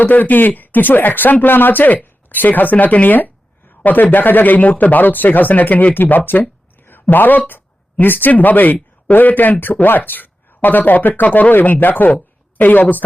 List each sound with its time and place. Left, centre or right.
0.0 s a woman's voice: left